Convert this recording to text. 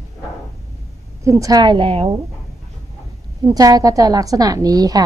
ขึ้นช่ายแล้ว ขึ้นช่ายก็จะลักษณะนี้ค่ะ